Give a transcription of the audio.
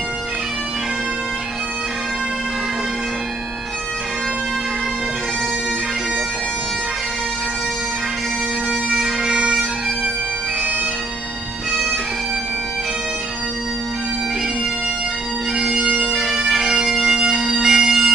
Stayed up all night.